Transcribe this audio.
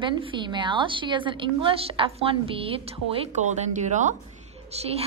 Female. She is an English F1B toy Goldendoodle. She